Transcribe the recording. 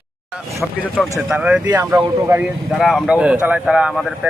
সবকিছু চলছে, তারা দিয়ে আমরা অটো গাড়ি, যারা আমরা অটো চালাই তারা আমাদের।